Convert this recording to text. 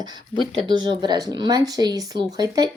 Будьте дуже обережні, менше її слухайте.